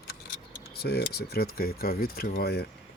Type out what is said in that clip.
Це є секретка, яка відкриває.